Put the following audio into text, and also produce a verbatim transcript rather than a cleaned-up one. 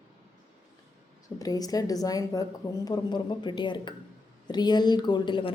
So bracelet design work ரொம்ப ரொம்ப ரொம்ப ப்ரிட்டியாக இருக்குது. ரியல் கோல்டில் வர.